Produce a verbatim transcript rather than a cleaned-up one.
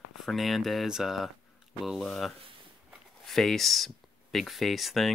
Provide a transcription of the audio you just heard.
Fernandez, uh, little uh, face, big face thing.